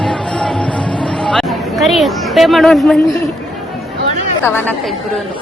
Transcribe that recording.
ಕರಿ, pay ಮಾಡೋಣ ಬನ್ನಿ. ಕವನಕ್ಕ ಇಬ್ರು.